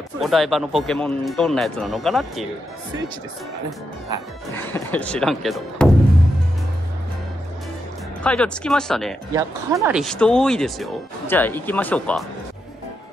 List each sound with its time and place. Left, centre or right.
0.2 s speech: centre
4.6 s speech: centre
8.2 s speech: centre